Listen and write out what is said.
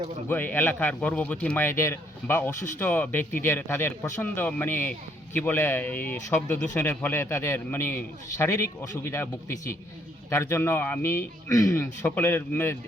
এলাকার গর্ভবতী মায়েদের বা অসুস্থ ব্যক্তিদের তাদের প্রচণ্ড মানে কি বলে এই শব্দ দূষণের ফলে তাদের মানে শারীরিক অসুবিধা ভুগতেছি। তার জন্য আমি সকলের।